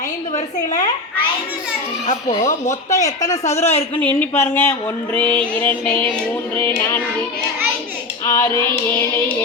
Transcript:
5 வரிசையில். அப்போ மொத்தம் எத்தனை சதுரம் இருக்குன்னு எண்ணி பாருங்க. 1, 2, 3, 4, 6, 7.